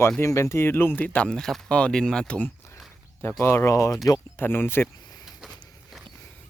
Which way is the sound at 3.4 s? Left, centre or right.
Left.